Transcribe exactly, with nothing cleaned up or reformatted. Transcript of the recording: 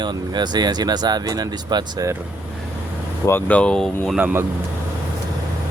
Kasi ang sinasabi ng dispatcher, huwag daw muna mag.